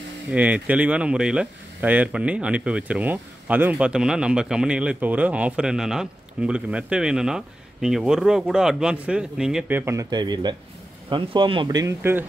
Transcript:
தெளிவான முறையில் தயார் பண்ணி அனுப்பி வச்சுருவோம். அதுவும் பார்த்தோம்னா நம்ம கம்பெனியில் இப்போ ஒரு ஆஃபர் என்னென்னா, உங்களுக்கு மெத்தை வேணும்னா நீங்கள் ஒரு ரூபா கூட அட்வான்ஸு நீங்கள் பே பண்ண தேவையில்லை. கன்ஃபார்ம் அப்படின்ட்டு.